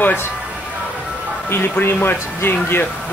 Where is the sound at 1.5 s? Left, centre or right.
Left.